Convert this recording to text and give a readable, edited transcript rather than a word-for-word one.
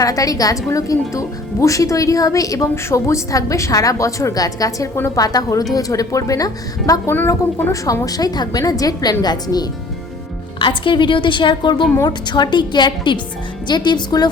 তাড়াতাড়ি গাছগুলো কিন্তু বুশি তৈরি হবে এবং সবুজ থাকবে সারা বছর গাছ। গাছের কোনো পাতা হলুদ হয়ে ঝরে পড়বে না বা কোনো রকম কোনো সমস্যাই থাকবে না জেড প্ল্যান্ট গাছ নিয়ে। আজকের ভিডিওতে শেয়ার করব মোট 6টি কেয়ার টিপস, যে টিপসগুলো